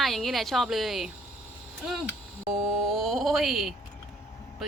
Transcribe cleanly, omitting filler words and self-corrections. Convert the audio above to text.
อย่างนี้แหละชอบเลย โอ้ย